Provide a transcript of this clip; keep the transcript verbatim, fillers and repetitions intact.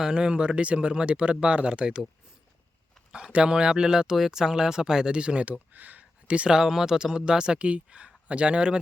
November डिसेंबरमध्ये परत बहार धरता येतो. त्यामुळे आपल्याला तो एक चांगला असा फायदा दिसून येतो. तिसरा महत्त्वाचा मुद्दा असा की जानेवारीमध्ये.